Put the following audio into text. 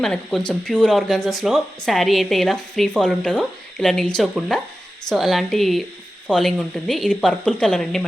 మనకు కొంచెం ప్యూర్ ఆర్గన్జాస్లో శారీ అయితే ఎలా ఫ్రీ ఫాల్ ఉంటుందో ఇలా నిల్చోకుండా, సో అలాంటి ఫాలింగ్ ఉంటుంది. ఇది పర్పుల్ కలర్ అండి.